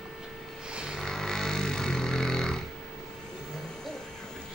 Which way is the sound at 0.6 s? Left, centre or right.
Centre.